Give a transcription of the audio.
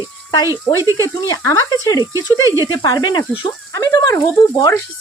তাই ওইদিকে তুমি আমাকে ছেড়ে কিছুতেই যেতে পারবে না কুসুম। আমি তোমার হবু বর।